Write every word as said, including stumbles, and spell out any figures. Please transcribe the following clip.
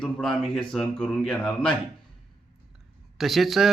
इथून पुढे आम्ही हे सहन करून घेणार नाही. तसेच.